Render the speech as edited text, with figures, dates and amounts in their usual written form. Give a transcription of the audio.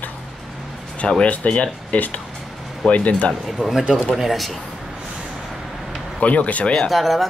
O sea, voy a enseñar esto. Voy a intentarlo. ¿Y por qué me tengo que poner así? Coño, que se vea. Está grabando.